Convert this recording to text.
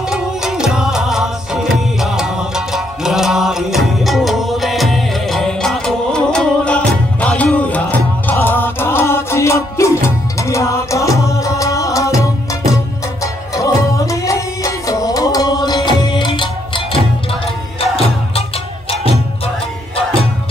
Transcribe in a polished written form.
(no speech)